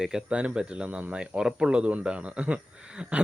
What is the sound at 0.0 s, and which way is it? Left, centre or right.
Speech, centre.